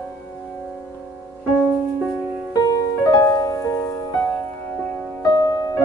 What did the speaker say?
(no speech)